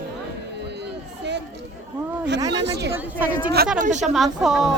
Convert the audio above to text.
사진 찍는 사람들도 많고.